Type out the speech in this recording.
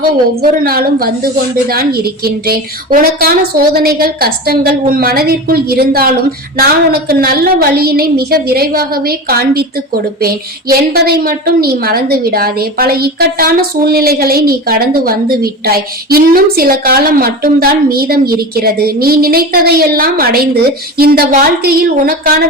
ஒவ்வொரு நாளும் வந்து கொண்டுதான் இருக்கின்றேன். உனக்கான சோதனைகள், கஷ்டங்கள் உன் மனதிற்குள் இருந்தாலும் நான் உனக்கு நல்ல வழியினை மிக விரைவாகவே காண்பித்து கொடுப்பேன் என்பதை மட்டும் நீ மறந்து விடாதே. பல இக்கட்டான சூழ்நிலைகளை நீ கடந்து வந்து விட்டாய். இன்னும் சில காலம் மட்டும்தான் மீதம் இருக்கிறது. நீ நினைத்ததையெல்லாம் அடைந்து இந்த வாழ்க்கையில் உனக்கான